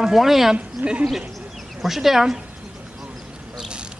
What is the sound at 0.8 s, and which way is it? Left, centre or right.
Speech, right.